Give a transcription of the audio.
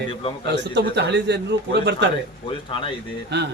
Diploma. ಸುತ್ತಮುತ್ತ ಹಳ್ಳಿ ಜನರು ಕೂಡ ಬರ್ತಾರೆ. ಪೊಲೀಸ್ ಠಾಣಾ ಇದೆ.